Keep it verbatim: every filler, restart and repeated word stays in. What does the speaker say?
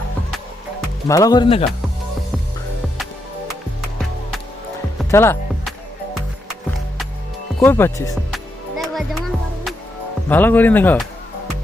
ভালো করে দেখা। চালা, কই পাচ্ছিস? দেখবা যেমন পারবো। ভালো করে দেখা।